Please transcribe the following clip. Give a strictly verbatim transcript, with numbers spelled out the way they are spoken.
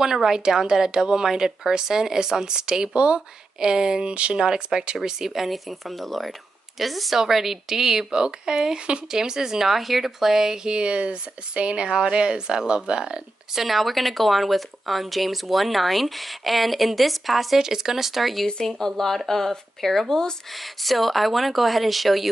Want to write down that a double-minded person is unstable and should not expect to receive anything from the Lord. This is already deep, okay. James is not here to play. He is saying it how it is. I love that. So now we're gonna go on with um, James one nine. And in this passage, it's gonna start using a lot of parables. So I wanna go ahead and show you.